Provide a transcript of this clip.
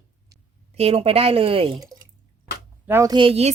เทลงไปได้เลย เราเทยีสต์